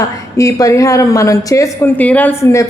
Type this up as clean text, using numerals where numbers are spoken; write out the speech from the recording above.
ఈ పరిహారం మనం చేసుకుని తీరాల్సిందే.